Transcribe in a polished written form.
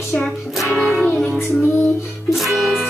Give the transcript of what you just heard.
Picture, laying down here next to me. He says.